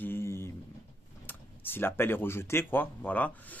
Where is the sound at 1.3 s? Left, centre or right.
Left.